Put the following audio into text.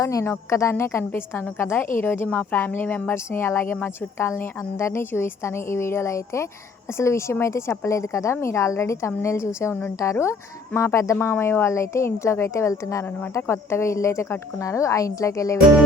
నేను ఒక్కదాన్నే కనిపిస్తాను కదా. ఈరోజు మా ఫ్యామిలీ మెంబర్స్ని అలాగే మా చుట్టాలని అందరినీ చూపిస్తాను ఈ వీడియోలో అయితే. అసలు విషయం అయితే చెప్పలేదు కదా, మీరు ఆల్రెడీ thumbnail చూసే ఉండుంటారు. మా పెద్ద మామయ్య వాళ్ళు అయితే ఇంట్లోకి అయితే వెళ్తున్నారనమాట. కొత్తగా ఇల్లు అయితే కట్టుకున్నారు. ఆ ఇంట్లోకి వెళ్ళే వీడియో.